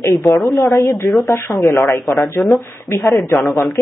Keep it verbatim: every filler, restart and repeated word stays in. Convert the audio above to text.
এই বড় লড়াইয়ে দৃঢ়তার সঙ্গে লড়াই করার জন্য বিহারের জনগণকে।